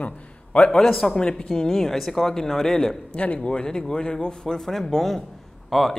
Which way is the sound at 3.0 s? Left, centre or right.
Left.